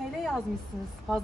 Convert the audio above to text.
TL yazmışsınız. Fazla.